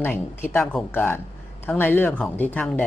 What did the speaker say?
แหน่งที่ตั้งโครงการ ทั้งในเรื่องของทิศทางแด